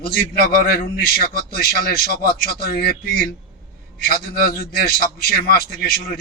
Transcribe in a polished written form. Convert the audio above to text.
মুজিবনগরের 1971 সালের শপথ 17 এপ্রিল, স্বাধীনতা যুদ্ধের 26শে মার্চ থেকে 16।